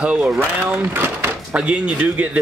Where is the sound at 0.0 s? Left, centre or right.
Centre.